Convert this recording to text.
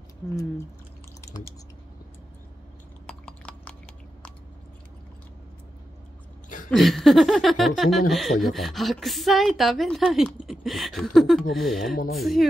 うん。はい。あ、そんなに白菜嫌か。白菜食べない。ちょっと豆腐がもうあんまない。つゆ。